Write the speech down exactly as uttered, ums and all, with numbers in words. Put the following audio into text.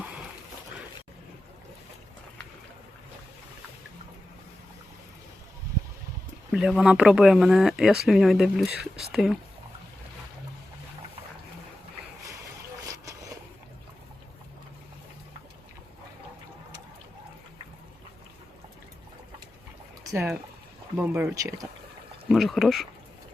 Бля, вона пробує мене, я слюньою дивлюсь, стою. Це бомба ручета. Може, хорош?